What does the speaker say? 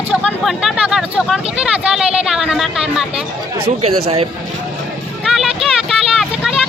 છોકરાનું ભણતર બગાડ, છોકરાને કેટલી રજા લઈ લઈને આવવાના અમારા કાયમ માટે. શું કહે છે સાહેબ? કાલે કે કાલે, આજે કર્યા.